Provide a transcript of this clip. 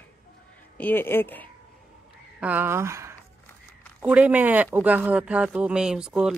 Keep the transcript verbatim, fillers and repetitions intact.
ये एक आ, कूड़े में उगा हुआ था तो मैं उसको।